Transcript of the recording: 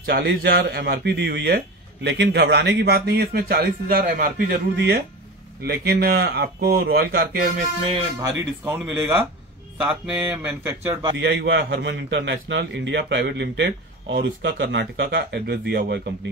40,000 MRP दी हुई है, लेकिन घबराने की बात नहीं है, इसमें 40,000 MRP जरूर दी है, लेकिन आपको royal car care में इसमें भारी डिस्काउंट मिलेगा। साथ में मैन्युफैक्चर्ड दिया हुआ है Harman international India private limited और उसका कर्नाटका का एड्रेस दिया हुआ है कंपनी।